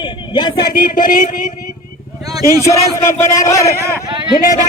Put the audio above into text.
यासाठी त्वरित इन्शुरन्स कंपन्यांवर गुन्हे.